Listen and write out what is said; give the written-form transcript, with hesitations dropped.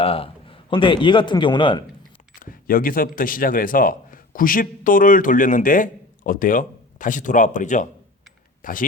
근데 얘 같은 경우는 여기서부터 시작을 해서 90도를 돌렸는데 어때요? 다시 돌아와 버리죠. 다시.